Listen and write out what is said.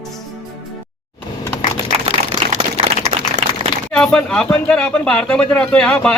आपण जर आपण भारतामध्ये राहतोय, हा.